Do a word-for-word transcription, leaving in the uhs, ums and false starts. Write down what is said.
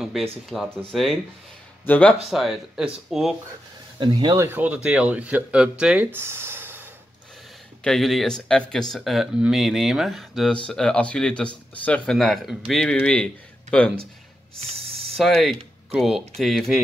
Nog bezig laten zijn. De website is ook een hele grote deel geüpdate. Ik kan jullie eens even uh, meenemen. Dus uh, als jullie dus surfen naar w w w punt psycho t v.